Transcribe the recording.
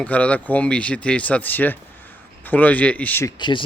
Ankara'da kombi işi, tesisat işi, proje işi kesin.